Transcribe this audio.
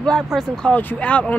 Black person calls you out on